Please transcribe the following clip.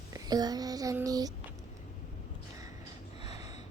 เรือไททานิค